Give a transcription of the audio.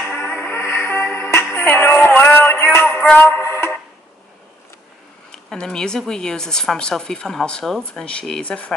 In the world you grow. And the music we use is from Sophie van Hasselt, and she is a friend.